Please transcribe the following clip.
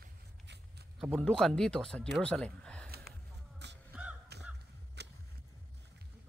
Kabundukan dito sa Jerusalem.